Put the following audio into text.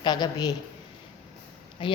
Kagabi.